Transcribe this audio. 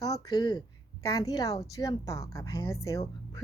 ก็คือการที่เราเชื่อมต่อกับ Higher Self.